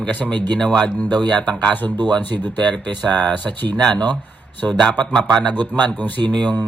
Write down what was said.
Kasi may ginawa din daw yatang kasunduan si Duterte sa China, no? So dapat mapanagot man kung sino yung